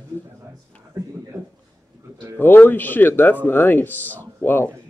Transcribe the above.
Holy shit, that's nice. Wow.